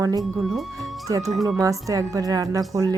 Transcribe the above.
অনেকগুলো। তো এতগুলো মাছ তো একবার রান্না করলে।